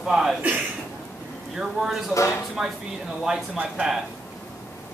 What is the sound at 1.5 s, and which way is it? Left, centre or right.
Speech, centre.